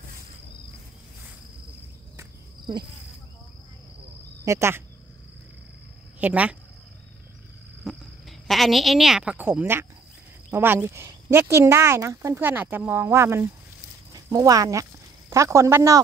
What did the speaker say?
เนี่ยจ้ะ เห็นไหม แต่อันนี้ไอเนี่ยผักขมเนี่ย เมื่อวานเนี่ยกินได้นะเพื่อนๆอาจจะมองว่ามัน เมื่อวานเนี่ยถ้าคนบ้านนอก